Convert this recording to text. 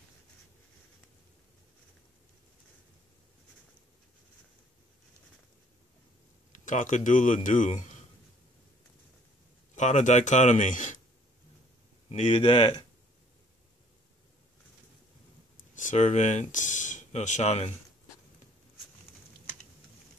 Cock-a-doodle-doo. Pot of Dichotomy. Needed that. Servant. No, Shaman.